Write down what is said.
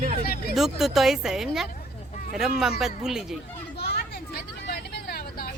દુખતું તો હશે એમ ને, રમવામાં પછી ભૂલી જઈ.